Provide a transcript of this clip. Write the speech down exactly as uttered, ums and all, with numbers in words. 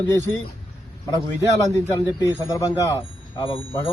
చేసి మనకు విజయాలు అందించాలని చెప్పి ఈ సందర్భంగా ఆ భగ.